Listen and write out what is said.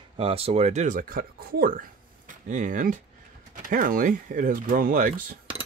So what I did is I cut a quarter, and apparently it has grown legs.